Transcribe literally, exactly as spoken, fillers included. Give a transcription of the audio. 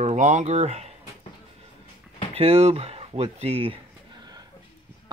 Longer tube with the